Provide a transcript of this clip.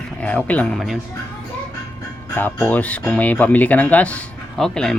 Eh, okay lang naman yun. Tapos kung may pamili ka ng gas, okay lang.